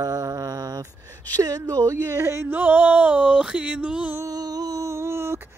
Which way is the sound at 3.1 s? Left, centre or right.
Right.